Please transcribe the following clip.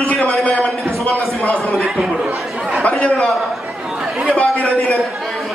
మణిమయ మండిత సువర్ణ సింహాసనం దిక్కుంపుడు పరిజనుల భాగీరథి.